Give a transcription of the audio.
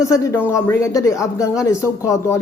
2021တုန်းက အမေရိကန်တပ်တွေ အာဖဂန်ကနေ ဆုတ်ခွာသွား